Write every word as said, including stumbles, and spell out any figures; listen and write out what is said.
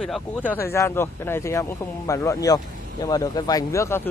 Thì đã cũ theo thời gian rồi, cái này thì em cũng không bàn luận nhiều, nhưng mà được cái vành viếc các thứ.